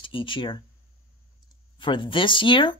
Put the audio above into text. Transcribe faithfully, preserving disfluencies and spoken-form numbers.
Each year. For this year,